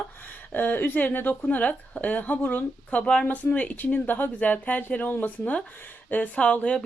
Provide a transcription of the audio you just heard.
Üzerine dokunarak hamurun kabarmasını ve içinin daha güzel tel tel olmasını sağlayabilirsiniz.